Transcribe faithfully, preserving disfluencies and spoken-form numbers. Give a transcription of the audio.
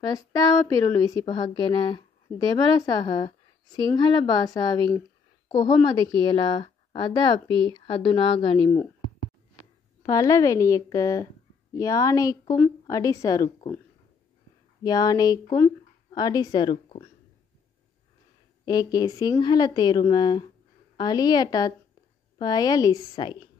ප්‍රස්තාව පිරුළු විසිපහක් ගැන දෙමළ සහ සිංහල භාෂාවෙන් කොහොමද කියලා අද අපි හඳුනා ගනිමු. පළවෙනි එක යානෙක්කුම් අඩිසරුක්කුම්. යානෙක්කුම් අඩිසරුක්කුම්. ඒකේ සිංහල තේරුම අලියටත් පය ලිස්සයි.